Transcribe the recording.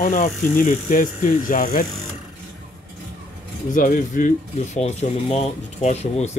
On a fini le test, j'arrête. Vous avez vu le fonctionnement du 3 chevaux.